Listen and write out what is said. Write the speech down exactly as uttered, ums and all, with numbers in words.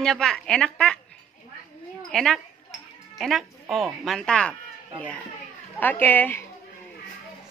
Ya Pak, enak Pak? Enak? Enak? Oh, mantap. Ya. Oke.